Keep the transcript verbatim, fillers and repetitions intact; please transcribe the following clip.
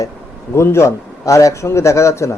গুঞ্জন, আর একসঙ্গে দেখা যাচ্ছে না।